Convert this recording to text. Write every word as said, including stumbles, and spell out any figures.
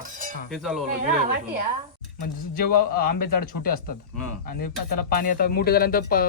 हे चालू झालं जुलैपासून. म्हणजे जेव्हा आंबे झाड छोटे असतात हा. आणि प- त्याला पाणी आता मोठे झाल्यानंतर प-